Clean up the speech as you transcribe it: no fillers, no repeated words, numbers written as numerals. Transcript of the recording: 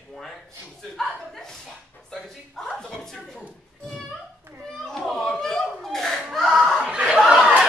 1, 2, 3. Ah,